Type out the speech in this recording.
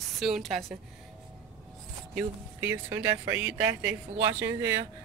Soon, Tyson. New video soon that for you guys. Thank you for watching this video.